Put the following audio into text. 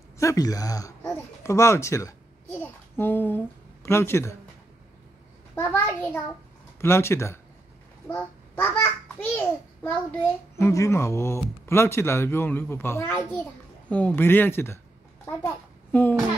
ရပြီလား။ ဟုတ်တယ်။ ပပကိုချစ်လား။ ချစ်တယ်။ ဟိုဘလောက်ချစ်တာ။ ပပချစ်တော့ ဘလောက်ချစ်တာ။ ပပပြီးမောင်တွေ မဟုတ်ဘူးမှာဗောဘလောက်ချစ်တာလဲပြောလို့ပပ။ ငါချစ်တာ။ ဟိုဘယ်ရချစ်တာ။ ဘိုင်ဘိုင်။ ဟို။